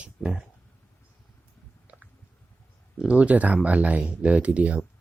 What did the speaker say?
นะ ไม่รู้จะทำอะไรเลยทีเดียว